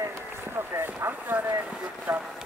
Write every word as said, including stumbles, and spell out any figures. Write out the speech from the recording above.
一ノ瀬アウターレーンにした。